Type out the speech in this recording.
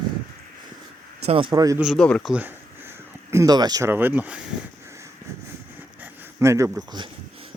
Це насправді дуже добре, коли до вечора видно. Не люблю, коли.